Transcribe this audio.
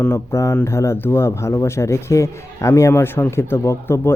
প্রাণ ঢালা দোয়া ভালোবাসা রেখে আমি আমার সংক্ষিপ্ত বক্তব্য।